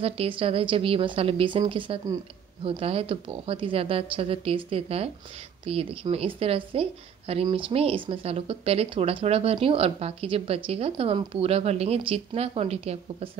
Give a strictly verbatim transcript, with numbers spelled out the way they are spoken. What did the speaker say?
सा टेस्ट आता है जब ये मसाला बेसन के साथ होता है तो बहुत ही ज़्यादा अच्छा सा टेस्ट देता है। तो ये देखिए मैं इस तरह से हरी मिर्च में इस मसालों को पहले थोड़ा थोड़ा भर रही हूँ और बाकी जब बचेगा तो हम पूरा भर लेंगे, जितना क्वांटिटी आपको पसंद।